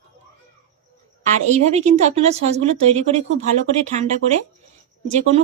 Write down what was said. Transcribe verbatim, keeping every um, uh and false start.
আর এইভাবে কিন্তু আপনারা সসগুলো তৈরি করে খুব ভালো করে ঠান্ডা করে যে কোনো।